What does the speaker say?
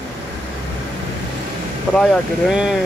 Praia Grande.